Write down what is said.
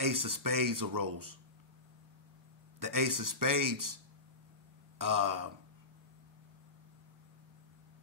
Ace of Spades arose. The Ace of Spades.